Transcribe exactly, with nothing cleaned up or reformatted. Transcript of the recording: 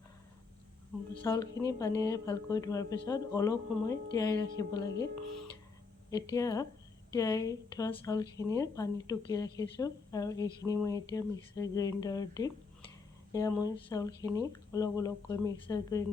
চাউলখিনি পানীৰে ভালকৈ ধোৱাৰ পিছত অলপ সময় তিয়াই ৰাখিব লাগে। এতিয়া তিয়াই থোৱা চাউলখিনিৰ পানী টুকি ৰাখিছোঁ আৰু এইখিনি মই এতিয়া মিক্সাৰ গ্ৰাইণ্ডাৰত দিম। এয়া মই চাউলখিনি অলপ অলপকৈ মিক্সাৰ গ্ৰাইণ্ডাৰ।